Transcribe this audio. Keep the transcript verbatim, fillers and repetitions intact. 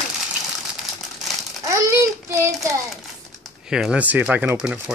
I mean scissors. Here, let's see if I can open it for you.